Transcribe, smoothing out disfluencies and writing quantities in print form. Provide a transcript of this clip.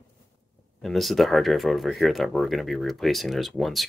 And this is the hard drive over here that we're going to be replacing. There's one